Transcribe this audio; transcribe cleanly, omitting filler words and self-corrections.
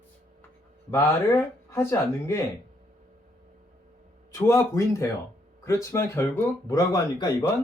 말을 하지 않는 게 좋아 보인대요. 그렇지만 결국 뭐라고 합니까? 이건?